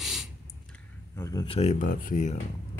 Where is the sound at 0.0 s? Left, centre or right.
Centre.